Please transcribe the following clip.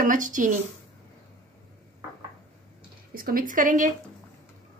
चम्मच चीनी। इसको मिक्स करेंगे।